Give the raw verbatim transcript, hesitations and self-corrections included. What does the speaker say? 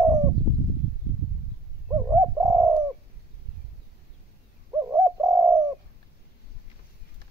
(no speech)